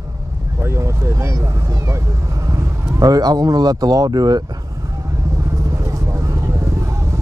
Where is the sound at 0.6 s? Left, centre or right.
Right.